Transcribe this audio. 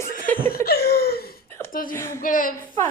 To ci w ogóle fuck.